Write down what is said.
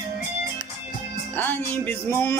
Они безмолвно.